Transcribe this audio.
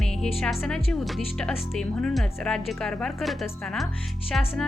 हे शासनाचे उद्दिष्ट असते. म्हणूनच राज्यकारभार करत असताना शासना.